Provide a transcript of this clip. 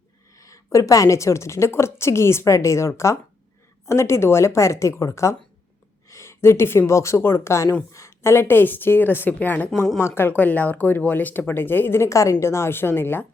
ഒരു പാൻ വെച്ച് കൊടുത്തിട്ടുണ്ട്. കുറച്ച് ഗീ സ്പ്രെഡ് ചെയ്ത് കൊടുക്കാം. എന്നിട്ട് ഇതുപോലെ പരത്തി കൊടുക്കാം. ഇത് ടിഫിൻ ബോക്സ് കൊടുക്കാനും നല്ല ടേസ്റ്റി റെസിപ്പിയാണ്. മക്കൾക്കും എല്ലാവർക്കും ഒരുപോലെ ഇഷ്ടപ്പെടുകയും ചെയ്യും. ഇതിന് കറിന്റെ ഒന്നും ആവശ്യമൊന്നുമില്ല.